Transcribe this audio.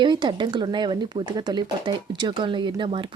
ఏవైతే అడ్డంకులు ఉన్నాయో అవన్నీ పూర్తిగా తొలగిపోతాయి. ఉద్యోగంలో ఎన్నో మార్పులు.